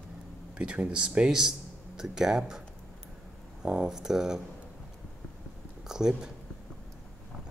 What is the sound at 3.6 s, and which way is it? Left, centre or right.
Speech, centre.